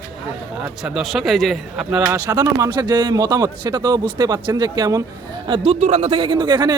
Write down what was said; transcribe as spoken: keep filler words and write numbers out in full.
আচ্ছা দর্শক, এই যে আপনারা সাধারণ মানুষের যে মতামত সেটা তো বুঝতে পারছেন যে কেমন। আহ, দূর দূরান্ত থেকে কিন্তু এখানে।